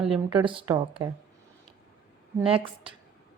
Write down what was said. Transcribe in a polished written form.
Limited stock ہے۔ Next.